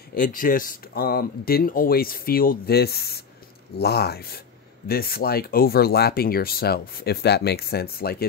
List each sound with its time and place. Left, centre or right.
0.1 s speech: left